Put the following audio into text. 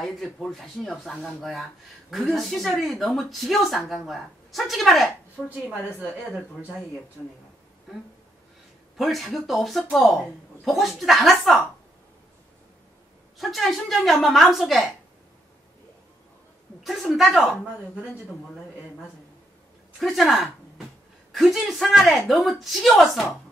애들 볼 자신이 없어 안 간 거야. 그 시절이 너무 지겨워서 안 간 거야. 솔직히 말해. 솔직히 말해서 애들 볼 자격이 없죠, 내가. 응? 볼 자격도 없었고 네, 보고 싶지도 않았어. 솔직한 심정이 엄마 마음속에. 틀렸으면 따져. 네, 맞아요. 그런지도 몰라요. 예, 맞아요. 그렇잖아. 그 집 생활에 너무 지겨웠어.